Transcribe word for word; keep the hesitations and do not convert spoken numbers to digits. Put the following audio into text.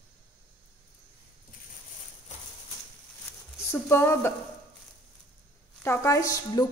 Superb turquoise blue.